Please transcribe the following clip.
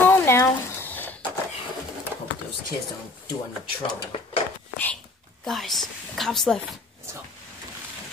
Home now. Hope those kids don't do any trouble. Hey, guys, the cops left. Let's go.